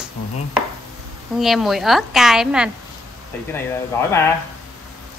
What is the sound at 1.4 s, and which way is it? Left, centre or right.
Speech, centre.